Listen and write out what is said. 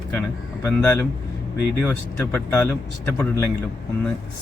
അപ്പോൾ എന്തായാലും വീഡിയോ ഇഷ്ടപ്പെട്ടാലും ഇഷ്ടപ്പെട്ടിട്ടില്ലെങ്കിലും ഒന്ന്